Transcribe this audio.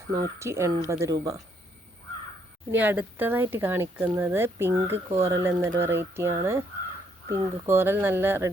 180 രൂപ. ഇനി അടുത്തതായിട്ട് കാണിക്കുന്നത് പിങ്ക് കോറൽ എന്നൊരു വെറൈറ്റിയാണ്. പിങ്ക് കോറൽ നല്ല റെഡ്.